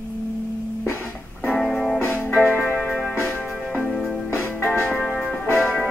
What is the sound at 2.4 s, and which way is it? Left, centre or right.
Music, left.